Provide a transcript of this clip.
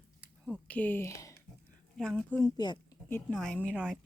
โอเค รังผึ้งเปียกนิดหน่อยมีรอย